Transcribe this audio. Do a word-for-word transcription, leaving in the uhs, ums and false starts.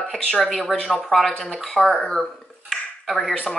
Picture of the original product in the car or over here somewhere.